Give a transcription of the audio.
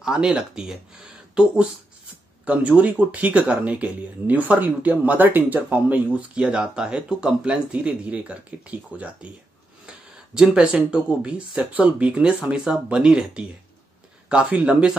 आने लगती है, तो उस कमजोरी को ठीक करने के लिए न्यूफर luteum mother tincture form में यूज किया जाता है, तो कंप्लायंस धीरे धीरे करके ठीक हो जाती है। जिन पेशेंटों को भी सेक्सुअल वीकनेस हमेशा बनी रहती है, काफी लंबे